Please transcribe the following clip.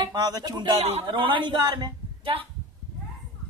मां दा चुंडा दे, रौह्ना निं घर में। जा।